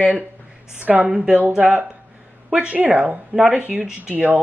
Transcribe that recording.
Scum buildup, which, you know, not a huge deal.